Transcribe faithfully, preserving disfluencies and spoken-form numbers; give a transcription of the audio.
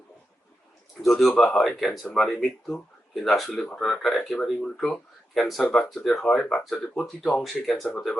যদিও বা হয় ক্যান্সার মানে মৃত্যু, কিন্তু আসলে ঘটনাটা একেবারেই উল্টো। ক্যান্সার বাচ্চাদের হয়, বাচ্চাদের প্রতিটা অংশে ক্যান্সার হতে পারে।